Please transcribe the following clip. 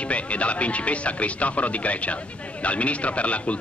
E dalla principessa Cristoforo di Grecia, dal ministro per la cultura.